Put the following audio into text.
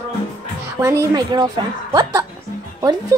Wendy's my girlfriend. What the? What did you